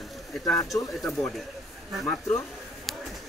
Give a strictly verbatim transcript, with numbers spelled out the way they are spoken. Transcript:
এটা আঁচল, এটা বডি, মাত্র।